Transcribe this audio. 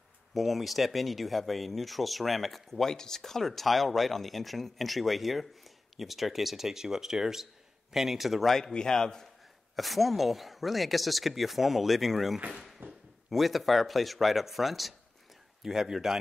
Well, when we step in, you do have a neutral ceramic white. It's colored tile right on the entryway here. You have a staircase that takes you upstairs. Panning to the right, we have a formal, really, I guess this could be a formal living room with a fireplace right up front. You have your dining